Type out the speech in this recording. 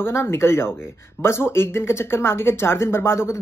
ना निकल जाओगे। बस वो एक दिन के चक्कर में आगे के 4 दिन बर्बाद हो गए तो।